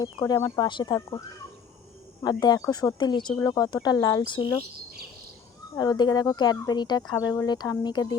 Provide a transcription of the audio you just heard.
করে আমার পাশে থাকো। আর দেখো সত্যি লিচুগুলো কতটা লাল ছিল। আর ওদিকে দেখো ক্যাডবেরিটা খাবে বলে ঠাম্মিকে দিয়ে।